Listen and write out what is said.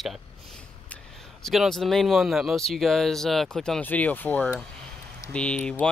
Guy. Let's get on to the main one that most of you guys clicked on this video for. The